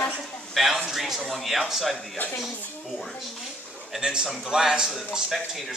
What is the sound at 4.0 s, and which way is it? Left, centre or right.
Speech, centre.